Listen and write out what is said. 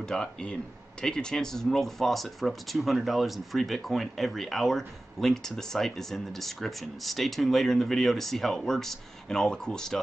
In. Take your chances and roll the faucet for up to $200 in free Bitcoin every hour. Link to the site is in the description. Stay tuned later in the video to see how it works and all the cool stuff.